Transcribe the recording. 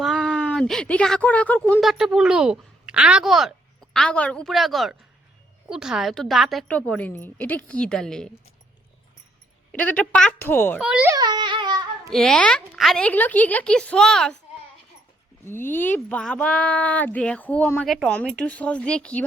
দেখি আকর আকর কোন দাঁতটা পড়লো? আগর আগর উপরে আগর কোথায়? তো দাঁত একটাও পড়েনি। এটা কি তাহলে? এটা তো একটা পাথর। এ আর এগুলো কি? এগুলো কি সস? ই বাবা, দেখো আমাকে টমেটো সস দিয়ে কি।